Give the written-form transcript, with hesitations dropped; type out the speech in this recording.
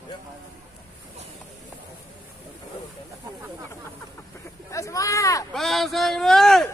Bahasa Inggris.